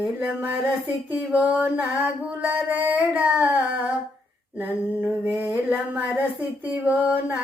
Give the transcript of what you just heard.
వేల మరసితివో నాగుల రేడా, నన్ను వేల మరసితివో.